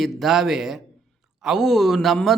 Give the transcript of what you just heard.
ಇದ್ದಾವೆ. ಅವು ನಮ್ಮ.